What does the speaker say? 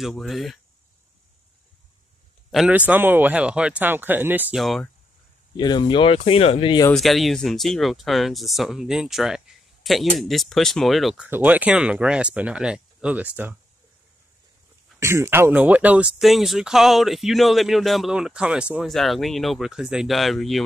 Over there. I know this lawnmower will have a hard time cutting this yard. Yeah, them yard cleanup videos, gotta use them zero turns or something, then track. Can't use this push mower, it'll cut. Well, it can on the grass, but not that other stuff. I don't know what those things are called. If you know, let me know down below in the comments. The ones that are leaning over because they die every year.